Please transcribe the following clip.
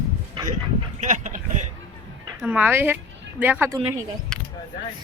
આમાં આવે છે, દેખાતું નહીં કઈ.